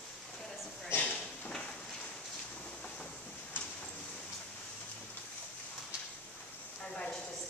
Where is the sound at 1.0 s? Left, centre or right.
Left.